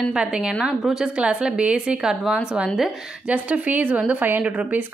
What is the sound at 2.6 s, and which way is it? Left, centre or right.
Speech, centre.